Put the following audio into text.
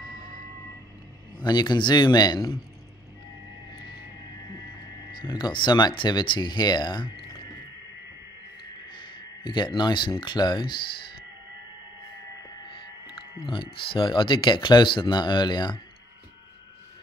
And you can zoom in. So we've got some activity here. We get nice and close. Like so. I did get closer than that earlier.